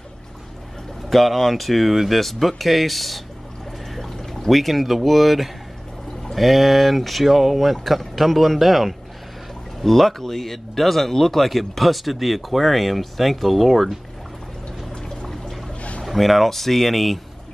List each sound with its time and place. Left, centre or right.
1.1 s speech: centre
3.9 s pour: centre
4.5 s speech: centre
15.0 s music: centre
16.1 s speech: centre